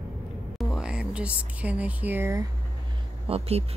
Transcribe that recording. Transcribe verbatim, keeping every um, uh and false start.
Oh, I'm just kinda here while people.